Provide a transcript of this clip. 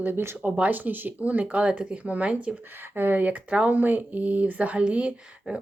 Більш обачніші і уникали таких моментів, як травми, і взагалі.